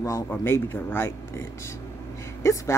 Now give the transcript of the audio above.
Wrong, or maybe the right bitch. It's